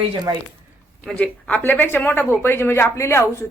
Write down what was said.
पाहिजे बाई, म्हणजे आपल्यापेक्षा मोठा भाऊ पाहिजे, म्हणजे आपली लई हौस.